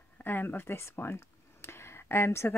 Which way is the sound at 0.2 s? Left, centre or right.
Left.